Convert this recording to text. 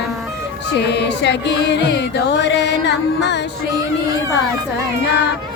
ಶೇಷಗಿರಿ ದೊರೆ ನಮ್ಮ ಶ್ರೀನಿವಾಸನ.